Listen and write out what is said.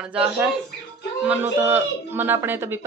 जा है। मन्नू तो मन अपने तभी।